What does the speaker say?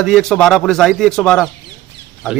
दी 112 police आई थी, 112। अभी।